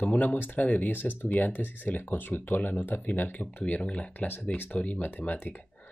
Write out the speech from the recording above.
Tomó una muestra de 10 estudiantes y se les consultó la nota final que obtuvieron en las clases de historia y matemática.